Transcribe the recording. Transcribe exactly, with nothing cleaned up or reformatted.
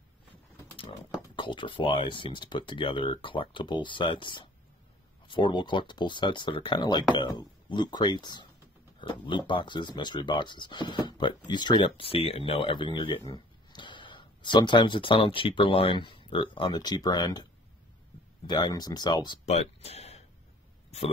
Well, Culturefly seems to put together collectible sets, affordable collectible sets that are kind of like uh, loot crates or loot boxes, mystery boxes, but you straight up see and know everything you're getting. Sometimes it's on a cheaper line or on the cheaper end, the items themselves, but for the